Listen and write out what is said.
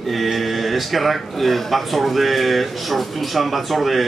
Eskerrak batzorde sortu zan batzorde.